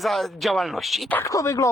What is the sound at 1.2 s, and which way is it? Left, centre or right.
Speech, left.